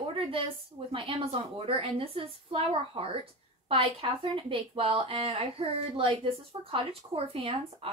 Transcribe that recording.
Ordered this with my Amazon order, and this is Flower Heart by Catherine Bakewell, and I heard, like, this is for cottagecore fans.